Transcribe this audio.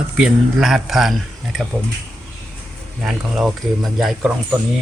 เปลี่ยนรหัสผ่านนะครับผม งานของเราคือมันย้ายกล้องตัวนี้